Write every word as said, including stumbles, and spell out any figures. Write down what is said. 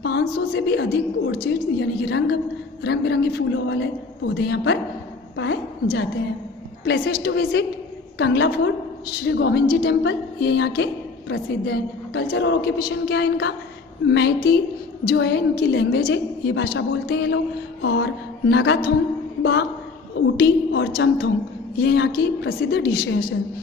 पाँच सौ से भी अधिक ऑर्चिड यानी कि रंग रंग बिरंगे फूलों वाले पौधे यहाँ पर पाए जाते हैं। Places to visit, Kangla Fort, Shri Govind ji temple, ये यहाँ के प्रसिद्ध हैं। कल्चर और ऑक्यूपेशन क्या है इनका? मैती जो है इनकी लैंग्वेज है, ये भाषा बोलते हैं लोग। और नागाथोंग बा, ऊटी और चमथोंग ये यहाँ की प्रसिद्ध डिशेस हैं।